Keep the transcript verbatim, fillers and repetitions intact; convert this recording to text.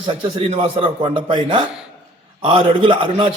సత్య శ్రీనివాసరావు కొండపైన ఆరు అడుగుల అరుణాచల.